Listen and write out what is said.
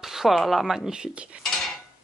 Oh là là, magnifique.